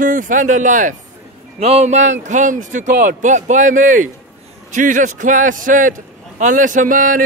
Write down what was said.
Truth and the life. No man comes to God but by me. Jesus Christ said, unless a man